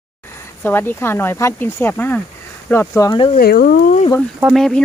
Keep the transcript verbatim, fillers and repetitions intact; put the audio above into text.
สวัสดีค่ะหน่อยพากินแซ่บมากรอบสองแล้วเอ้ยเอ้ยเบิ่งพ่อแม่พี่